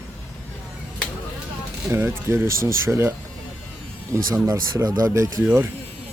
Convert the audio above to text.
Evet, görüyorsunuz şöyle insanlar sırada bekliyor.